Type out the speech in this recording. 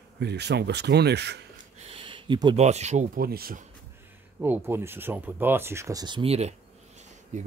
Vidiš, samo ga skloniš i podbaciš ovu podnicu. Ovu podnicu samo podbaciš kad se smire.